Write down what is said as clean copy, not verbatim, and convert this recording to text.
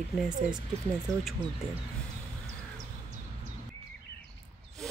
Tightness है, stiffness है, वो छोड़ दें।